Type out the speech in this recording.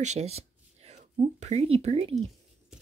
Ooh, pretty, pretty.